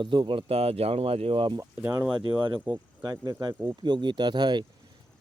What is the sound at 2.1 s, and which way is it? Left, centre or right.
Speech, right.